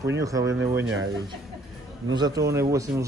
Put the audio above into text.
Понюхали, не воняють. Ну, зато вони 8.